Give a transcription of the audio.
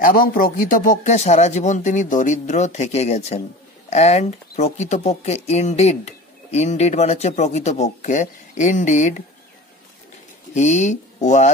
এবং প্রকৃতপক্ষে সারা জীবন তিনি দরিদ্র থেকে গেছেন। অ্যান্ড প্রকৃতপক্ষে, ইনডিড, ইনডিড মানে হচ্ছে প্রকৃতপক্ষে, ইনডিড he was.